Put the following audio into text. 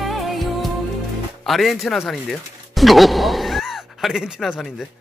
아르헨티나산인데요? 아르헨티나산인데?